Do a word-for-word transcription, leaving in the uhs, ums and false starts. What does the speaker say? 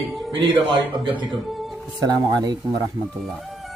വിനീതമായി അഭ്യർത്ഥിക്കുന്നു. അസ്സലാമു അലൈക്കും വറഹമത്തുള്ള.